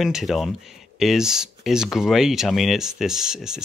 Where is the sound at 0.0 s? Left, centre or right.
Centre.